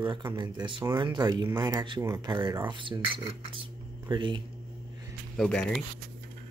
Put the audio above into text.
I recommend this one, though you might actually want to power it off since it's pretty low battery.